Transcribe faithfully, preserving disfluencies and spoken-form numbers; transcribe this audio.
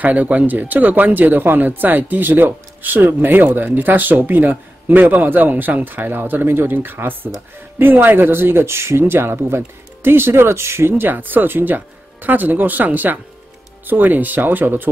抬的关节，这个关节的话呢，在 D 十六是没有的，你他手臂呢没有办法再往上抬了，在那边就已经卡死了。另外一个就是一个裙甲的部分，D 十六的裙甲侧裙甲，它只能够上下做一点小小的错。